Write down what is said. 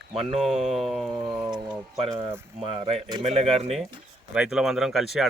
మన్ను మా ఎమ్మెల్యే గారిని రైతులమందరం కలిసి.